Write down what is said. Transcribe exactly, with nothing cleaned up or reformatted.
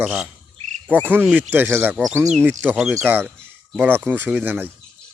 কথা, কখন মৃত্যু এসে যায়, কখন মৃত্যু হবে কার বলার কোনো সুবিধা নাই।